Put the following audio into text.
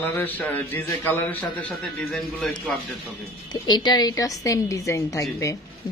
কালারের সাথে সাথে ডিজাইন গুলো একটু আপডেট হবে। তো এটা সেম ডিজাইন থাকবে।